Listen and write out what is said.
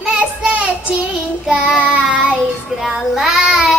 Mesečinka izgrala.